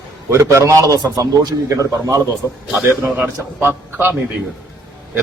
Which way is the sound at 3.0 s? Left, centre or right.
Right.